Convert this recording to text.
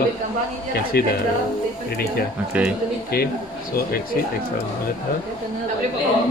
You can see the reading here. Okay. Okay, so exit XL monitor.